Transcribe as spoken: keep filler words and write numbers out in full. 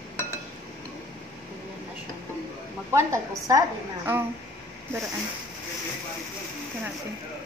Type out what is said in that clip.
Ganyan na siya. Magkwantag usa di na. Oh, daraan. Kana.